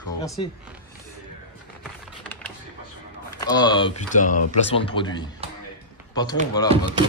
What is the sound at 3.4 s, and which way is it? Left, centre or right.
Speech, centre.